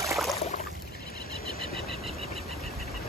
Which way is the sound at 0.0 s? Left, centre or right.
Centre.